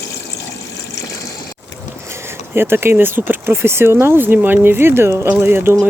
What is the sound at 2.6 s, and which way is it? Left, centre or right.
Speech, right.